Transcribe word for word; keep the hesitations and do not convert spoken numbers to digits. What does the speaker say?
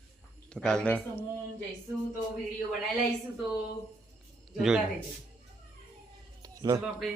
તો કાલ તો સોમુ જઈશું તો વિડીયો બનાવી લઈશું, તો જોતા જોજો. રહેજો. ચલો. ચલો આપણે.